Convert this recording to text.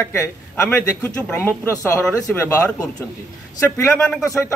ଆମେ ଦେଖୁଛୁ ବ୍ରହ୍ମପୁର ସହରରେ ସେ ବ୍ୟବହାର କରୁଛନ୍ତି। ସେ ପିଲାମାନଙ୍କ ସହିତ।